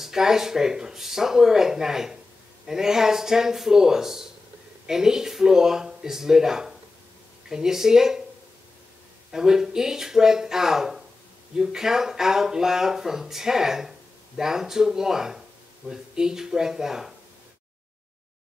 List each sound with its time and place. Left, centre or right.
0.0 s speech: centre
9.3 s speech: centre